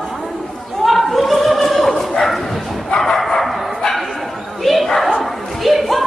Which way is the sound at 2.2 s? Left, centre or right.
Centre.